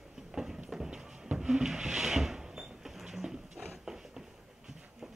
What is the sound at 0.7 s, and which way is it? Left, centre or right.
Music, centre.